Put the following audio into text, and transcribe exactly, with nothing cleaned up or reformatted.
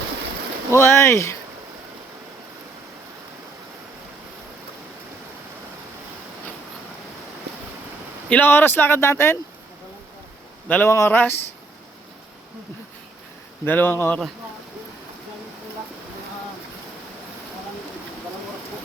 Uy! Ilang oras lakad natin? Dalawang oras? Dalawang oras.